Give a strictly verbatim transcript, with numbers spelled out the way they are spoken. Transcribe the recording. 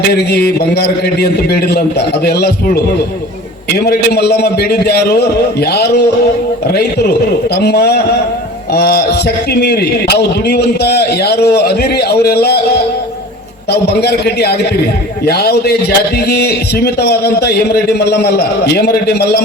ರೆಡ್ಡಿಗೆ ಬಂಗಾರ ಕಡ್ಡಿ ಅಂತ ಬೇಡಿಲ್ಲ ಅಂತ, ಅದೆಲ್ಲ ಸುಳ್ಳು. ಹೇಮರೆಡ್ಡಿ ಮಲ್ಲಮ್ಮ ಬೇಡಿದ್ದ ಯಾರು? ಯಾರು ರೈತರು ತಮ್ಮ ಆ, ಶಕ್ತಿ ಮೀರಿ ತಾವು ದುಡಿಯುವಂತ ಯಾರು ಅದಿರಿ, ಅವರೆಲ್ಲ ತಾವು ಬಂಗಾರ ಕಡ್ಡಿ ಆಗ್ತೀರಿ. ಯಾವುದೇ ಜಾತಿಗೆ ಸೀಮಿತವಾದಂತ ಹೇಮರೆಡ್ಡಿ ಮಲ್ಲಮ್ಮ ಅಲ್ಲ. ಹೇಮರೆಡ್ಡಿ ಮಲ್ಲಮ್ಮ.